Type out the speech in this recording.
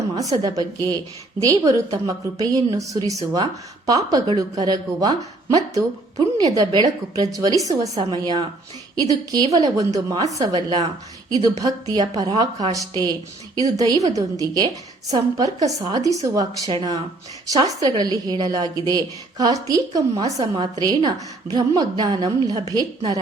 ಮಾಸದ ಬಗ್ಗೆ. ದೇವರು ತಮ್ಮ ಕೃಪೆಯನ್ನು ಸುರಿಸುವ, ಪಾಪಗಳು ಕರಗುವ ಮತ್ತು ಪುಣ್ಯದ ಬೆಳಕು ಪ್ರಜ್ವಲಿಸುವ ಸಮಯ. ಇದು ಕೇವಲ ಒಂದು ಮಾಸವಲ್ಲ, ಇದು ಭಕ್ತಿಯ ಪರಾಕಾಷ್ಠೆ. ಇದು ದೈವದೊಂದಿಗೆ ಸಂಪರ್ಕ ಸಾಧಿಸುವ ಕ್ಷಣ. ಶಾಸ್ತ್ರಗಳಲ್ಲಿ ಹೇಳಲಾಗಿದೆ, ಕಾರ್ತೀಕಂ ಮಾಸ ಮಾತ್ರೇಣ ಬ್ರಹ್ಮಜ್ಞಾನಂ ಲಭೇತ್ ನರ.